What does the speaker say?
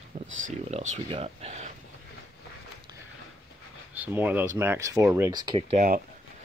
Let's see what else we got. Some more of those Max 4 rigs kicked out.